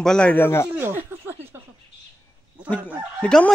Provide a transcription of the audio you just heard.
Balay dia nga. Nigamay.